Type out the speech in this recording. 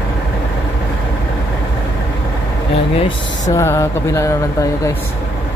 Ayan guys, sa kabila na lang tayo guys.